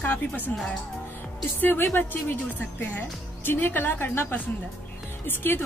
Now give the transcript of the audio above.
काफी पसंद आया। इससे वे बच्चे भी जुड़ सकते हैं जिन्हें कला करना पसंद है। इसके।